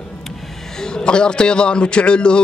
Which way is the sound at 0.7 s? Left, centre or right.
Centre.